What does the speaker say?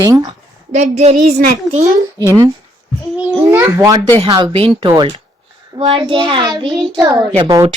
That there is nothing in what they have been told what they have been told about.